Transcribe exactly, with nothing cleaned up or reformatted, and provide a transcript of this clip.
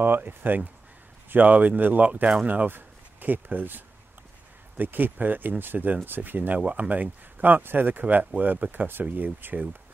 Thing during the lockdown of kippers. The kipper incidents, if you know what I mean. Can't say the correct word because of YouTube.